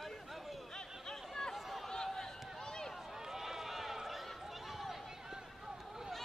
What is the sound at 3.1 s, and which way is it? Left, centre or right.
Run, centre.